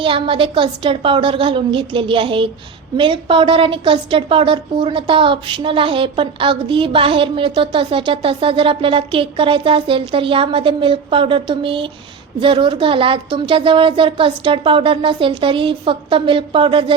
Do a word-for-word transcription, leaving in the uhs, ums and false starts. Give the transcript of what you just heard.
यामध्ये custard powder घालून घेतलेली आहे. मिल्क पावडर आणि कस्टर्ड पावडर पूर्णतः ऑप्शनल आहे, पण अगदी बाहेर मिळतो तसाच्या तसा जर आपल्याला केक करायचा असेल तर यामध्ये मिल्क पावडर तुम्ही जरूर घाला. तुमच्याजवळ जर कस्टर्ड पावडर नसेल तरी फक्त मिल्क पावडर जरी.